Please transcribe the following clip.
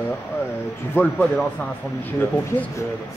Tu voles pas des lances à incendie chez les pompiers.